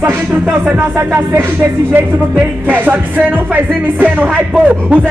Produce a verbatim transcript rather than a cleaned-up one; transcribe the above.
Só que, trutão, cê não acerta seco, desse jeito não tem cash. Só que cê não faz M C no hype, os.